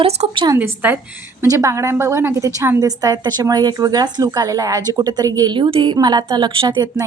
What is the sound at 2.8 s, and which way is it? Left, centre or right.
A woman's voice, right.